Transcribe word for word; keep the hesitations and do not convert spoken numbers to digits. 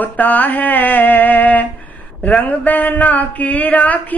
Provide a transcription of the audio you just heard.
होता है। रंग बहना की राखी।